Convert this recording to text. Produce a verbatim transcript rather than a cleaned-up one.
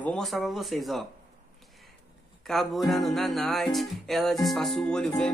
Vou mostrar pra vocês, ó. Carburando na night, ela disfarça o olho vermelho.